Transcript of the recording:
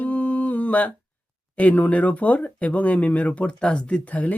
এই নুনের ওপর এবং এই মিমের ওপর তাসদিদ থাকলে।